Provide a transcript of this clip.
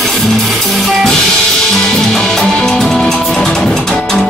(no speech)